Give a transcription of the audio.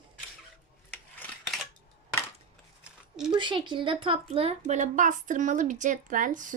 Bu şekilde tatlı böyle bastırmalı bir cetvel.